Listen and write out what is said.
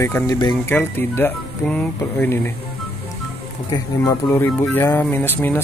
Ikan di bengkel tidak. Oh, ini nih. Oke, 50.000 ya, minus-minus.